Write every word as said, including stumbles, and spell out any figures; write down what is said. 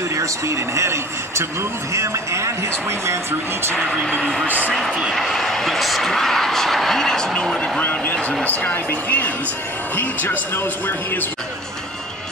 Airspeed and heading to move him and his wingman through each and every maneuver safely. But Scratch, he doesn't know where the ground ends and the sky begins. He just knows where he is.